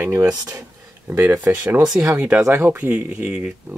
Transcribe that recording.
My newest betta fish, and we'll see how he does. I hope he